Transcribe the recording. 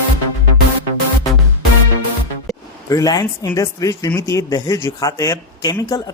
Reliance industries limited દહેજ ખાતે chemical.